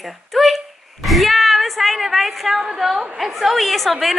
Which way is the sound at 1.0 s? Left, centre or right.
Centre.